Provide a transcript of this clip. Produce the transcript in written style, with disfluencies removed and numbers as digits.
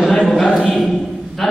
Najbogatiji.